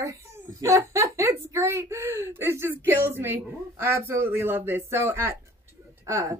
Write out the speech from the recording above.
Yeah. It's great. This just kills me. I absolutely love this. So at